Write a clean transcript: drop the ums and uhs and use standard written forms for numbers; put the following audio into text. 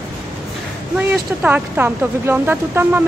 No i jeszcze tak tam to wygląda. Tu tam mamy